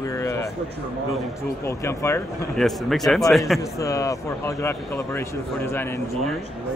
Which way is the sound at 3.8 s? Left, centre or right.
Centre.